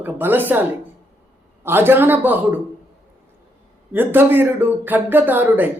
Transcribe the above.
ఒక బలశాలి, ఆజానబాహుడు, యుద్ధవీరుడు, ఖడ్గదారుడై.